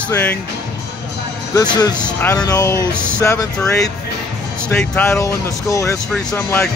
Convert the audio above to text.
Thing. This is, I don't know, 7th or 8th state title in the school history, something like